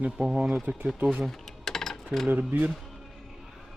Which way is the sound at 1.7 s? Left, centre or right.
Centre.